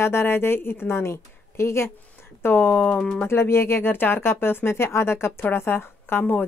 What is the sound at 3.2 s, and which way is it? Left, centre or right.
A woman's voice, left.